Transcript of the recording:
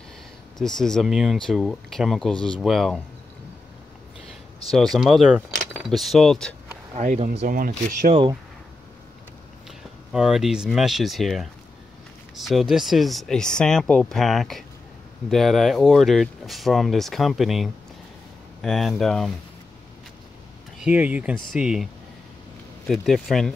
This is immune to chemicals as well. So some other basalt items I wanted to show are these meshes here. So this is a sample pack that I ordered from this company, and here you can see the different